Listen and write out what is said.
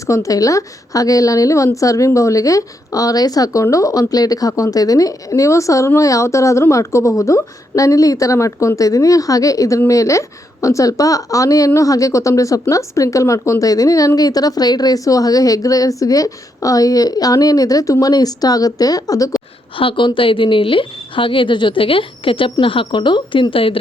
ಇಲ್ಲ. ಹಾಗೆ ಇಲ್ಲ ನಾನಿಲ್ಲಿ ಒಂದು ಸರ್ವಿಂಗ್ ಬೌಲಿಗೆ ರೈಸ್ ಹಾಕ್ಕೊಂಡು ಒಂದು ಪ್ಲೇಟಿಗೆ ಹಾಕ್ಕೊತ ಇದ್ದೀನಿ. ನೀವು ಸರ್ವ್ನ ಯಾವ ಥರ ಆದರೂ ಮಾಡ್ಕೋಬಹುದು. ನಾನಿಲ್ಲಿ ಈ ಥರ ಮಾಡ್ಕೊತ ಇದ್ದೀನಿ. ಹಾಗೆ ಇದ್ರ ಮೇಲೆ ಒಂದು ಸ್ವಲ್ಪ ಆನಿಯನ್ನು ಹಾಗೆ ಕೊತ್ತಂಬರಿ ಸೊಪ್ಪನ್ನ ಸ್ಪ್ರಿಂಕಲ್ ಮಾಡ್ಕೊತಾ ಇದ್ದೀನಿ. ನನಗೆ ಈ ಥರ ಫ್ರೈಡ್ ರೈಸು ಹಾಗೆ ಎಗ್ ರೈಸ್ಗೆ ಆನಿಯನ್ ಇದ್ದರೆ ತುಂಬಾ ಇಷ್ಟ ಆಗುತ್ತೆ, ಅದಕ್ಕೆ ಹಾಕೊತಾ ಇದ್ದೀನಿ ಇಲ್ಲಿ. ಹಾಗೆ ಇದ್ರ ಜೊತೆಗೆ ಕೆಚಪ್ನ ಹಾಕ್ಕೊಂಡು ತಿಂತಾಯಿದ್ರೆ.